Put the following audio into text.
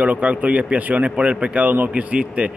Holocausto y expiaciones por el pecado no quisiste.